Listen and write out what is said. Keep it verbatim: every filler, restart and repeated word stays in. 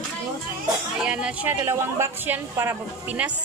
Ayan na siya, dalawang box yan para Pinas.